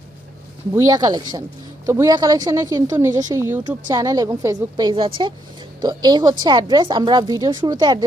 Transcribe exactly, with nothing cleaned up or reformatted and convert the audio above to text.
Bhuiyan collection. তো ভুইয়া কালেকশনে কিন্তু নিজস্ব ইউটিউব চ্যানেল এবং ফেসবুক পেজ আছে। তো এই হচ্ছে অ্যাড্রেস। আমরা ভিডিও শুরুতে অ্যাড্রেস।